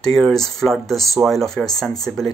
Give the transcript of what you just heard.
Tears flood the soil of your sensibility.